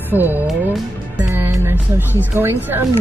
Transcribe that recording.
Full. Then, so she's going to a